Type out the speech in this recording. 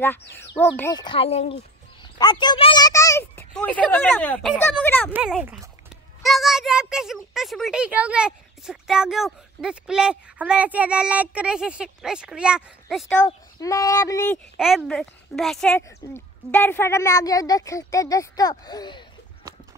वो भैंस खा लेंगी। चाचू मैं लाता हूँ, इसको पकड़ो, इसको पकड़ो, मैं लेगा। लगा आप कैसे ठीक हो गए सकते आ गए। दोस्तों हमारा चैनल लाइक करें, सब्सक्राइब करिए। दोस्तों मैं अपनी भैंसे डेयरी फार्म में आ गया, देख सकते हैं दोस्तों।